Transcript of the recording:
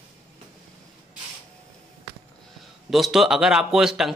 दोस्तों अगर आपको इस टंकी